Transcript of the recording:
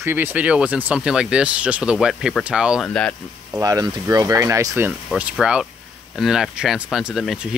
Previous video was in something like this, just with a wet paper towel, and that allowed them to grow very nicely or sprout. And then I've transplanted them into